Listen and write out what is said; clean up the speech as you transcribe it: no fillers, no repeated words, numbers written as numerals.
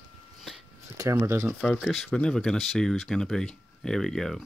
If the camera doesn't focus, we're never going to see who's going to be. Here we go.